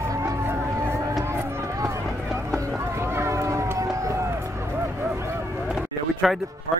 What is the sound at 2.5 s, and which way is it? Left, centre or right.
Run, right.